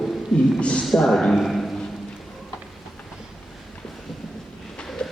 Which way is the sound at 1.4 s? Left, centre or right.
Centre.